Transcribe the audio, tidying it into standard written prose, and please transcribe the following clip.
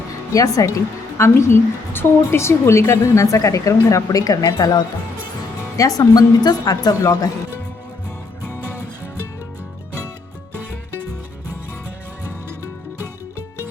यासाठी आम्हीही छोटीशी होलिका दहनाचा कार्यक्रम घरापुढे करण्यात आला होता. त्यासंबंधीचाच आजचा ब्लॉग आहे.